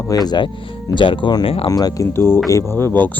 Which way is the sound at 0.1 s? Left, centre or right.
Left.